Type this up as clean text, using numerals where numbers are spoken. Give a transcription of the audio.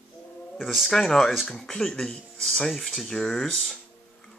Yeah, the Scenar is completely safe to use.